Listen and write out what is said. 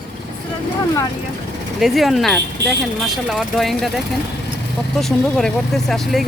Legion নার। দেখেন মাশাআল্লাহ, ওর ড্রয়িংটা দেখেন কত সুন্দর করে করতেছে। আসলে।